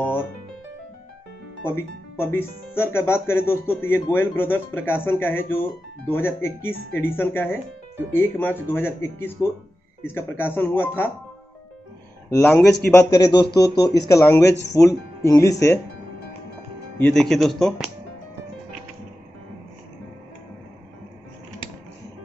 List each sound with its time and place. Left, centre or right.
1.6 s speech: centre
12.3 s speech: centre
13.1 s speech: centre
17.0 s speech: centre